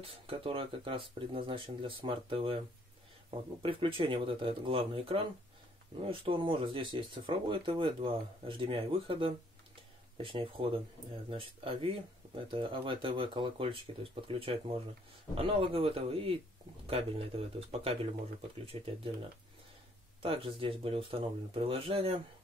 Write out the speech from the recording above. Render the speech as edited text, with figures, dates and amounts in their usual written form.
Которая как раз предназначена для Smart TV. Вот, ну, при включении вот это главный экран. Ну и что он может? Здесь есть цифровое ТВ, два HDMI выхода, точнее входа. Значит, AV, это AV-TV колокольчики, то есть подключать можно аналоговое ТВ и кабельное ТВ, то есть по кабелю можно подключать отдельно. Также здесь были установлены приложения.